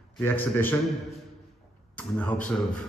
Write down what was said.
The exhibition in the hopes of